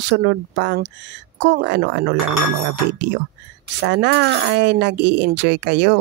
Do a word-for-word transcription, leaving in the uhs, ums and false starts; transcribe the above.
Sunod pang kung ano-ano lang na mga video. Sana ay nag-i-enjoy kayo.